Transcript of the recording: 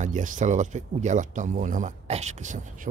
Adja ezt a lovat, úgy eladtam volna, már esküszöm.